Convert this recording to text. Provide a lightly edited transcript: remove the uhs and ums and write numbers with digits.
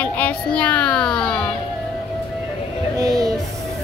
Esnya. Wis.